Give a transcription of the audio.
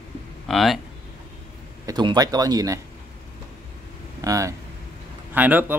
Đấy. Cái thùng vách các bác nhìn này. Đấy. Hai lớp các.